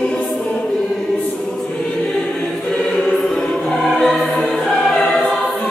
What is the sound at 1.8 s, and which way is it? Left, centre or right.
Choir, left.